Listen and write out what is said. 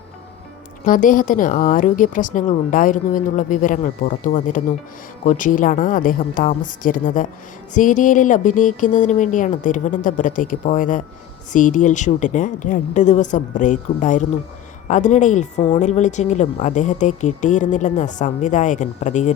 അദ്ദേഹത്തിന് ആരോഗ്യ പ്രശ്നങ്ങൾ ഉണ്ടായിരുന്നുവെന്നുള്ള വിവരങ്ങൾ പുറത്തു വന്നിരുന്നു. കൊച്ചിയിലാണ് അദ്ദേഹം താമസിച്ചിരുന്നത്. സീരിയലിൽ അഭിനയിക്കുന്നതിന് വേണ്ടിയാണ് തിരുവനന്തപുരത്തേക്ക് പോയത്. സീരിയൽ ഷൂട്ടിന് 2 ദിവസം ബ്രേക്ക് ഉണ്ടായിരുന്നു. അതിനിടയിൽ ഫോണിൽ വിളിച്ചെങ്കിലും അദ്ദേഹത്തെ കിട്ടിയിരുന്നില്ലെന്ന് സംവിധായകൻ പ്രതികരിച്ചു.